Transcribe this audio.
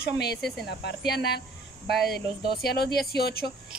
Meses en la parte anal, va de los 12 a los 18.